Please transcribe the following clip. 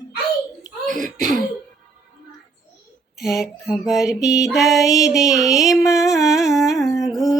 একবার বিদায় দে মা।